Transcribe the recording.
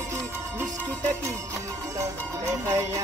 Mishki takinchikta.